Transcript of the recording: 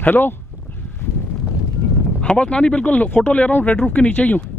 Hello, हाँ बस नानी बिल्कुल फोटो ले रहा हूँ, रेड रूफ के नीचे ही हूँ।